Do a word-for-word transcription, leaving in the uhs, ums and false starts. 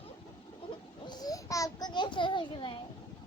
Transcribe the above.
आपको कैसा लग रहा है?